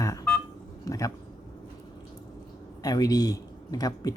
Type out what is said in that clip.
นะครับ LED นะครับปิด